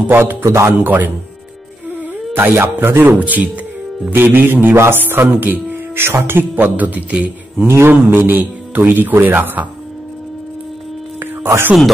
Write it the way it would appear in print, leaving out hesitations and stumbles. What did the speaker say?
সম্পদ প্রদান করেন। তাই আপনাদেরও উচিত দেবীর নিবাসস্থানকে সঠিক পদ্ধতিতে নিয়ম মেনে তৈরি করে রাখা। আসুন।